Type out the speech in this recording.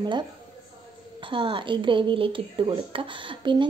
നമ്മൾ ഈ ഗ്രേവിയിലേക്ക് ഇട്ട് കൊടുക്കുക. പിന്നെ.